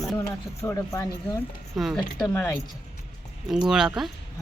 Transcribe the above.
घेऊन असं थोडं पाणी घेऊन घट्ट मळायचं. गोळा का?